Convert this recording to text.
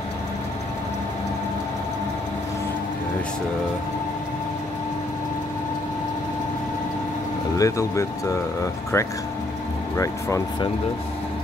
There's a little bit crack right front fender.